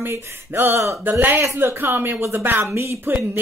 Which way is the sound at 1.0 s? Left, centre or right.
Right.